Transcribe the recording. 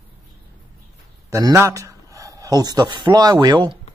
The nut holds the flywheel.